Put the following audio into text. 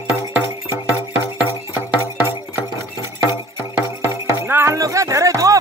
नहाल्नु क्या धेरै धुप।